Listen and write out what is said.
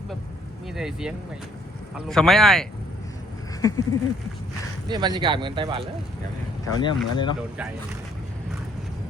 แบบมีแต่เสียงไม่พัดลม สมัยไอ้ นี่บรรยากาศเหมือนไต้หวันเลยแถวนี้ แถวเนี้ยเหมือนเลยเนาะ โดนใจ